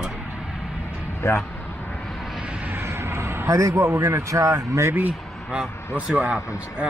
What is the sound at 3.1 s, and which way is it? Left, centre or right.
Vehicle, right.